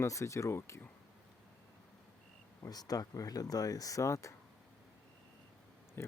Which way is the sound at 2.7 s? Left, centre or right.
Left.